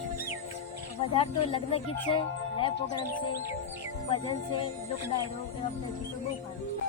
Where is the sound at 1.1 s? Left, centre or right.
Centre.